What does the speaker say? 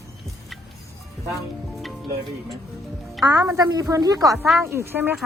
สร้างเลยไปอีกไหม มันจะมีพื้นที่ก่อสร้างอีกใช่ไหมคะ